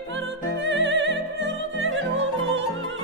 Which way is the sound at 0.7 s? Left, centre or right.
Right.